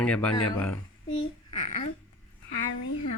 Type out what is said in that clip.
อย่าบังอย่าบัง วิหารทางวิหาร